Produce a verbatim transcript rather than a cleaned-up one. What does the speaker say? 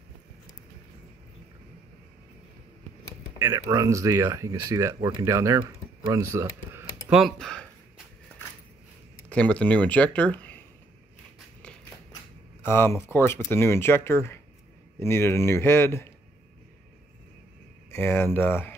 And it runs the, uh, you can see that working down there, runs the pump. Came with a new injector. Um, of course, with the new injector, it needed a new head. And, uh,